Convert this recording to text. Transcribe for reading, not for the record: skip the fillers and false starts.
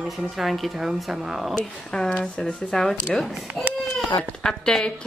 I'm just gonna try and get home somehow. So this is how it looks. Update.